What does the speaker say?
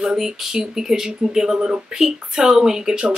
Really cute because you can give a little peek toe when you get your